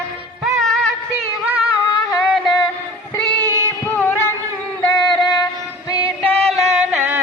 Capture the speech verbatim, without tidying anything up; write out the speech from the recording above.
ಪಕ್ಷಿ ವಾಹನ ಶ್ರೀ ಪುರಂದರ ವಿಠಲನ.